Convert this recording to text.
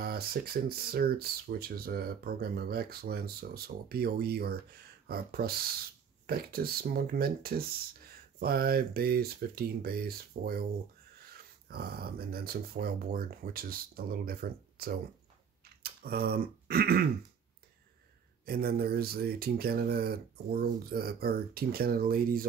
Six inserts, which is a program of excellence, so a POE or Prospectus Momentus, 5 base, 15 base, foil, and then some foil board, which is a little different. So, and then there is a Team Canada World or Team Canada Ladies.